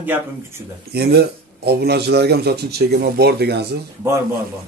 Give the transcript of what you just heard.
Gapim kuchida. Endi obunachilarga misol uchun chegirma bor degansiz. Bor, bor, bor.